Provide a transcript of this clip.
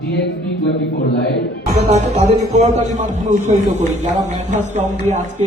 DXB 24 Live. আমরা তাদেরকে করতালির মাধ্যমে উৎসাহিত করি যারা মেধা শ্রম দিয়ে আজকে।